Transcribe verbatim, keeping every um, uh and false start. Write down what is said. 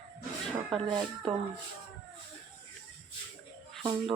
সকালে একদম সুন্দর।